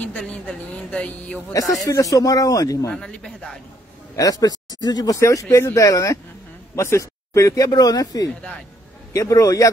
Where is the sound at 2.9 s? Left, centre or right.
Centre.